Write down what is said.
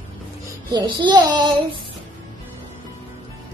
Here she is.